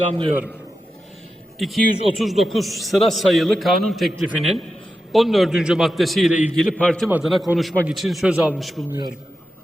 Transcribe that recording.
Selamlıyorum. 239 sıra sayılı kanun teklifinin 14. maddesiyle ilgili partim adına konuşmak için söz almış bulunuyorum.